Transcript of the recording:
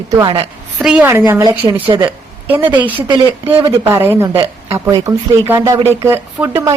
ആണ്, ശ്രീയാണ് ഞങ്ങളെ ക്ഷണിച്ചത് എന്ന് ദേഷ്യത്തില് രേവതി പറയുന്നുണ്ട്. അപ്പോഴേക്കും ശ്രീകാന്ത് അവിടേക്ക് ഫുഡുമായി